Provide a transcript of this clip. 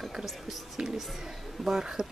Как распустились. Бархат.